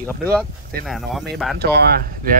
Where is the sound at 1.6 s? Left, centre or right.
Right.